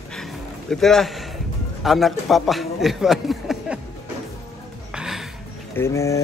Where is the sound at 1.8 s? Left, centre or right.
Centre.